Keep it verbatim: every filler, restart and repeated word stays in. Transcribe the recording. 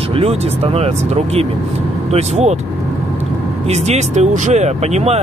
Люди становятся другими. То есть вот, и здесь ты уже понимаешь,